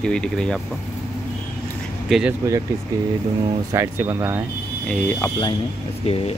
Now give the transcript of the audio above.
हुई दिख रही है आपको। केजस प्रोजेक्ट इसके दोनों साइड से बन रहा है, ये अपलाइन है, इसके।